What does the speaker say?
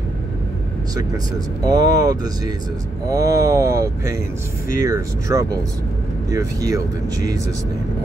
Sicknesses, all diseases, all pains, fears, troubles, you have healed in Jesus' name.